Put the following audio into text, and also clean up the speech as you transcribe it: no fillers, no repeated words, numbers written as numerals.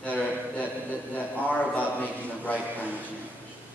that are about making the right kind of change.